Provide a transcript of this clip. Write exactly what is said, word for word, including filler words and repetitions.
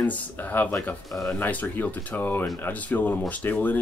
Have like a, a nicer heel to toe, and I just feel a little more stable in it.